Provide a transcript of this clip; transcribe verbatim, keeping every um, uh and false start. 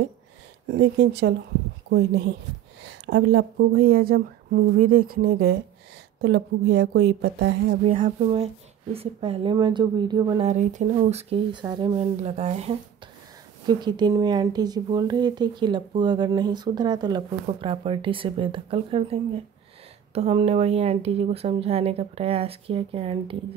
लेकिन चलो कोई नहीं। अब लप्पू भैया जब मूवी देखने गए तो लप्पू भैया को ही पता है। अब यहाँ पे मैं इससे पहले मैं जो वीडियो बना रही थी ना उसके इशारे मैंने लगाए हैं, क्योंकि दिन में आंटी जी बोल रही थी कि लप्पू अगर नहीं सुधरा तो लप्पू को प्रॉपर्टी से बेदखल कर देंगे। तो हमने वही आंटी जी को समझाने का प्रयास किया कि आंटी जी।